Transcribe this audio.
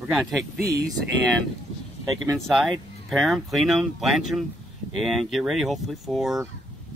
We're going to take these and take them inside, prepare them, clean them, blanch them, and get ready hopefully for